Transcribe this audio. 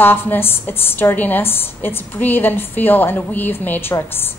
Softness, its sturdiness, its breathe and feel and weave matrix.